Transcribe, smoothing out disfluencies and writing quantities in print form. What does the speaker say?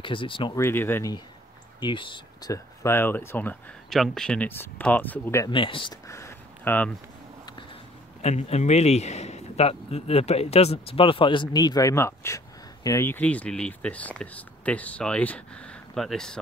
Because it's not really of any use to flail. It's on a junction, it's parts that will get missed. And really, the butterfly doesn't need very much. You know, you could easily leave this side like this.